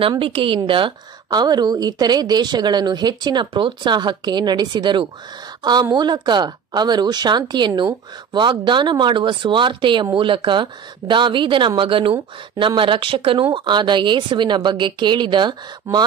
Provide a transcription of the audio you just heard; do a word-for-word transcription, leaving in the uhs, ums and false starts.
ನಂಬಿಕೆಯಿಂದ ಅವರು ಇತರೆ ದೇಶಗಳನ್ನು ಹೆಚ್ಚಿನ ಪ್ರೋತ್ಸಾಹಕ್ಕೆ ನಡೆಸಿದರು. ಆ ಮೂಲಕ ಅವರು ಶಾಂತಿಯನ್ನು ವಾಗ್ದಾನ ಮಾಡುವ ಸುವಾರ್ತೆಯ ಮೂಲಕ ದಾವೀದನ ಮಗನೂ ನಮ್ಮ ರಕ್ಷಕನೂ ಆದ ಯೇಸುವಿನ ಬಗ್ಗೆ ಕೇಳಿದ.